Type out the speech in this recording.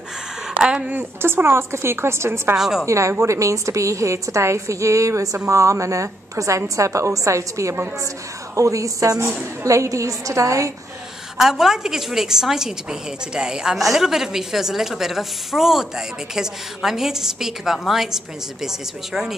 Just want to ask a few questions about, you know, what it means to be here today for you as a mum and a presenter, but also to be amongst all these ladies today. Well, I think it's really exciting to be here today. A little bit of me feels a little bit of a fraud, though, because I'm here to speak about my experience of business, which are only